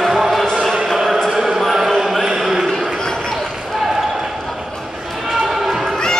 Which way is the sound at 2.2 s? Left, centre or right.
Centre.